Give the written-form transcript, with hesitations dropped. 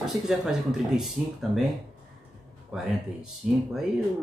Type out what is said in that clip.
Se você quiser fazer com 35 também, 45, aí